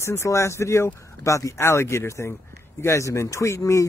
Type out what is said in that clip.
Since the last video about the alligator thing. You guys have been tweeting me.